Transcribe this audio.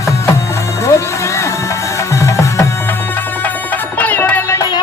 மலையோட எல்லையிலே.